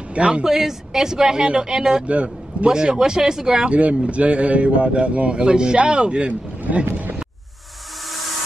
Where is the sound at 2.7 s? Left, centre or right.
Centre.